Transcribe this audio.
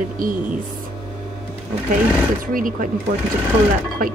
Ease. Okay, so it's really quite important to pull that quite